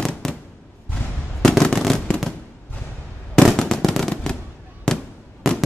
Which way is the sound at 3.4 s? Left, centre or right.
Centre.